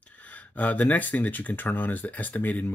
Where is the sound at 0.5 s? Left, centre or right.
Left.